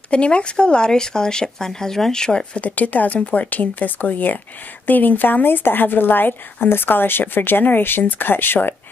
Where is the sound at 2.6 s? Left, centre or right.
Left.